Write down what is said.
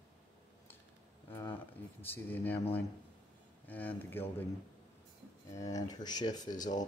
You can see the enameling and the gilding, and her shift is all